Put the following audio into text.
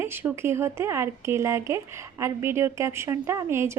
সুখী হতে আর কি লাগে। আর ভিডিওর ক্যাপশনটা আমি এই।